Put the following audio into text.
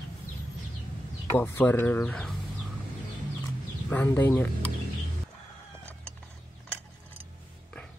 Cover rantainya.